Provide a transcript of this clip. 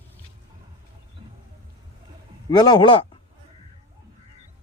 ಇವೆಲ್ಲ ಹುಳ.